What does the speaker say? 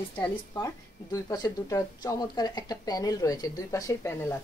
Stylish পাড়, দুই পাশে দুটো চমৎকার একটা প্যানেল রয়েছে, দুই পাশেই প্যানেল আছে।